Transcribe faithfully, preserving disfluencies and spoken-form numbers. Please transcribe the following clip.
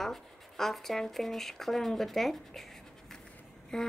After I'm finished coloring with it.